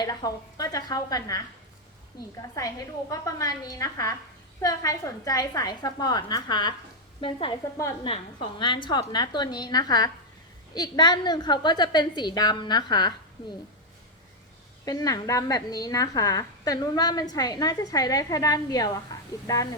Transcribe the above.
แล้วเขาก็จะเข้ากันนะ นี่ก็ใส่ให้ดูก็ประมาณนี้นะคะ เพื่อใครสนใจสายสปอร์ตนะคะ เป็นสายสปอร์ตหนังของงานช็อปนะตัวนี้นะคะ อีกด้านหนึ่งเขาก็จะเป็นสีดำนะคะ นี่ เป็นหนังดำแบบนี้นะคะ แต่นุ่นว่ามันใช้น่าจะใช้ได้แค่ด้านเดียวอะค่ะ อีกด้านหนึ่ง